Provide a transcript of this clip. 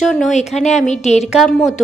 জন্য এখানে আমি 1.5 কাপ মতো।